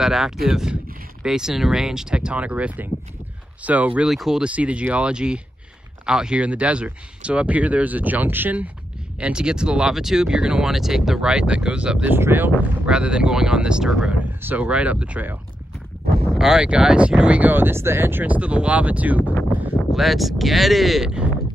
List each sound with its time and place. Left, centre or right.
0.0 s speech: centre; by 4.0 s right
4.1 s speech: centre
4.4 s speech: right
9.2 s speech: centre
12.2 s speech: right
12.8 s speech: centre
14.4 s speech: right
16.3 s speech: centre
17.4 s speech: right
18.2 s speech: right
19.9 s speech: centre